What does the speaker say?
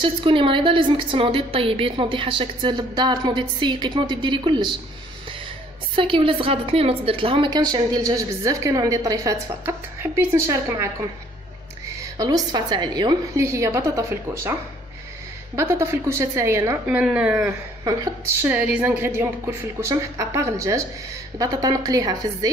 تكوني مريضه لازمك تنوضي طيبي، تنوضي حاشاك للدار، تنوضي تسيقي، تنوضي ديري كلش. الساكي ولات غاضتني، نوض درت لها. ما كانش عندي الدجاج بزاف، كانوا عندي طريفات فقط. حبيت نشارك معكم الوصفة تاع اليوم اللي هي بطاطا في الكوشة. بطاطا في الكوشة تاعي أنا ما نحطش les ingrédients بكل في الكوشة، نحط à part الدجاج. البطاطا نقليها في الزيت.